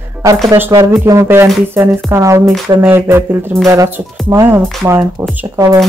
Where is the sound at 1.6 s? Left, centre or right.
Right.